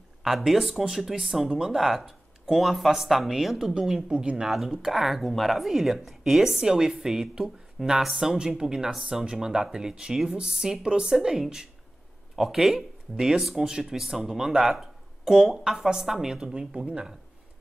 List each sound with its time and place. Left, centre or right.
0.5 s speech: centre
4.1 s speech: right
4.5 s speech: centre
13.4 s speech: centre
13.7 s speech: centre
16.7 s speech: right